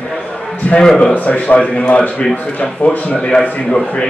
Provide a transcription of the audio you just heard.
Terrible at socialising in large groups, which unfortunately I seem to have created.